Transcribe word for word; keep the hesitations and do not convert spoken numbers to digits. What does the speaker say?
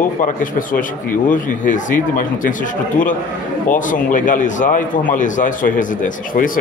Para que as pessoas que hoje residem, mas não têm sua escritura, possam legalizar e formalizar as suas residências. Foi isso?